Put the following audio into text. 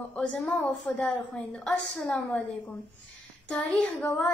او زما وفادار خویندو، السلام علیکم. تاریخ ګواه.